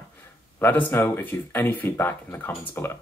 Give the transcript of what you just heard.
Let us know if you've any feedback in the comments below.